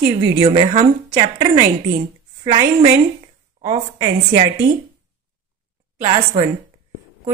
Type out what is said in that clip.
की वीडियो में हम chapter 19 flying man of NCERT class 1 को।